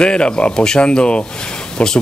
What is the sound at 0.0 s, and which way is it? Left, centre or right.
Speech, left.